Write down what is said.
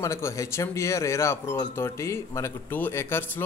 మనకు HMDA RERA approval తోటి మనకు 2 ఎకర్స్లో.